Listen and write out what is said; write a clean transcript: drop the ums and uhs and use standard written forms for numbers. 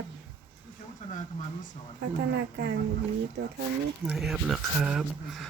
พัฒนาการดีตัวเท่านี้ ในแอปเหรอครับ